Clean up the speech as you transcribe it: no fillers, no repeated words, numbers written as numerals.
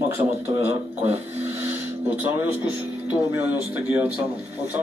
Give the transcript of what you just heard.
Maksamattomia sakkoja. Oot saanut joskus tuomio jostakin ja oot saanut.